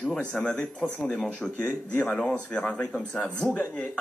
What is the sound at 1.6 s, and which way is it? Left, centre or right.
Speech, left.